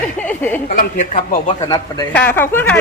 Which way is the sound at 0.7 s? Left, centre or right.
Left.